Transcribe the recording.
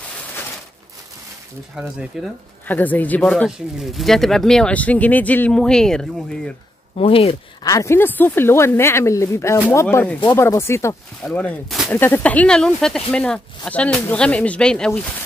مفيش حاجة زي كده. حاجة زي دي برضو. 120 جنيه. دي هتبقى ب 120 جنيه. دي المهير. دي مهير. مهير. عارفين الصوف اللي هو الناعم اللي بيبقى موبر وبره بسيطة. ألوانها اهي. انت هتفتح لنا لون فاتح منها عشان الغامق مش باين قوي.